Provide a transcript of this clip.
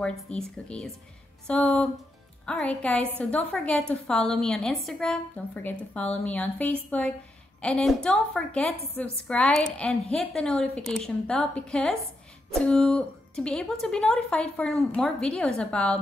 These cookies. So, all right, guys, so don't forget to follow me on Instagram. Don't forget to follow me on Facebook. And then don't forget to subscribe and hit the notification bell because to be able to be notified for more videos about